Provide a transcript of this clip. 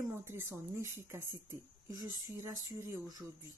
Démontré son efficacité et je suis rassurée aujourd'hui.